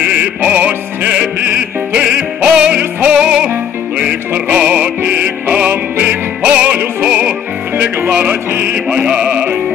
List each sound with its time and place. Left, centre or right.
0.0 s music: right
8.3 s music: right
8.7 s music: centre